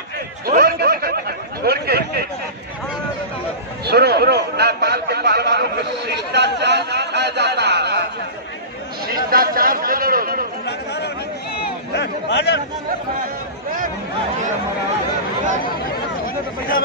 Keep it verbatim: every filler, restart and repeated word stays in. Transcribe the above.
छोड़ के छोड़ के सुनो, नेपाल के पहलवानों को शिष्टाचार सिखाया जाता है, शिष्टाचार से लड़ो।